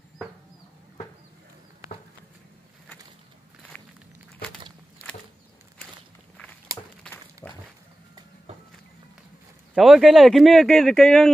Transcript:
Cháu ơi, cây này cái mía, cây.